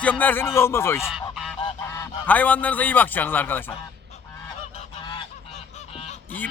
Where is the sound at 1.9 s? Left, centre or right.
Centre.